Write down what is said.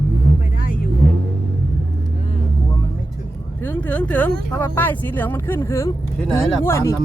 ไปได้อยู่ กลัวมันไม่ถึง ถึงถึงถึงเพราะว่าป้ายสีเหลืองมันขึ้นถึง ที่ไหนล่ะ ถึงห้วยนี่ ปั๊มน้ำ